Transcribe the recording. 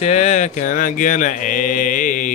Check and I'm gonna.